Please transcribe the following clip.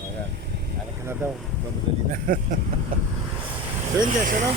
Ayan. Hanap ka na daw. Mamadali na. So yun guys, ano?